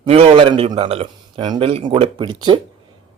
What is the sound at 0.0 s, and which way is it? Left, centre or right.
A man's voice, right.